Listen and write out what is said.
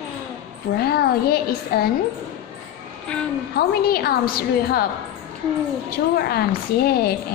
Brown. Yeah, it's an arm. How many arms do you have? Two. Two arms, yeah.